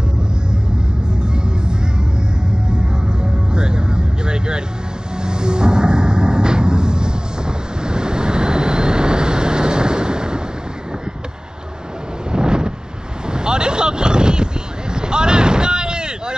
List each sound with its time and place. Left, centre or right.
1.0 s music: right
12.3 s wind noise: right
13.3 s a sound: right